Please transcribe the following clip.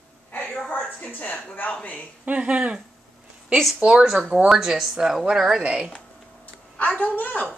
At your heart's content without me. These floors are gorgeous, though. What are they? I don't know.